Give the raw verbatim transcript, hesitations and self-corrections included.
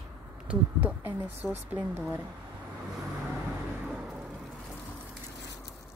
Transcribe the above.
Tutto è nel suo splendore.